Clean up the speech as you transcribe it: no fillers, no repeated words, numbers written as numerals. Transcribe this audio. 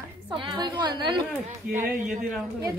सबैको भन्दा। के यति राम्रो।